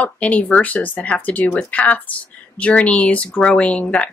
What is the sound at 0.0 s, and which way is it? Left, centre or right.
Speech, centre.